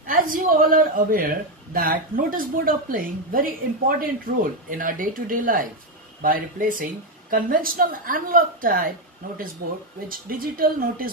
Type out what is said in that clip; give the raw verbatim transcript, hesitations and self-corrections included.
As you all are aware that notice board are playing very important role in our day-to-day life by replacing conventional analog type notice board with digital notice.